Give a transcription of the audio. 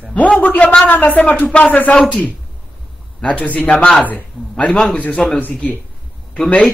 Mungu ndio maana anasema tupase sauti na tusinyamaze. Mwalimu wangu, usisome usikie.